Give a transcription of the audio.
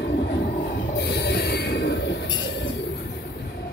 (no speech)